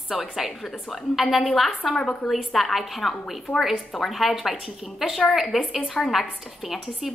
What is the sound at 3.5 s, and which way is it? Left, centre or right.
Speech, left.